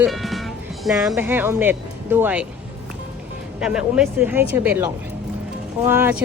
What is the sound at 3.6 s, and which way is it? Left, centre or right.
Speech, centre.